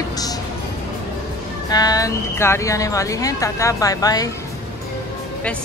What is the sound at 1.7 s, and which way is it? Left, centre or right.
Speech, centre.